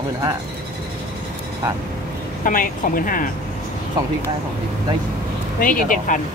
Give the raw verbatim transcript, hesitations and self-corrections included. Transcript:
หมื่นห้า ผ่าน ทำไมของหมื่นห้า สองทิกได้สองทิกได้ ไม่ได้กินเจ็ดพัน